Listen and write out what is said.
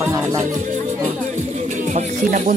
Pangalan. Oh. Pag sinabon.